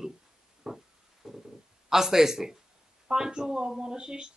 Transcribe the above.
Asta este. Panciu Mărășești.